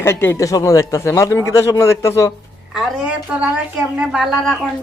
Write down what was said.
খাইতে এটা স্বপ্ন দেখতাছে। মা, তুমি কিতা স্বপ্ন দেখতাছো? আরে তোরা কেমনে বালা রাখন।